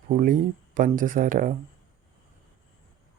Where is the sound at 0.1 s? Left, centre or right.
Right.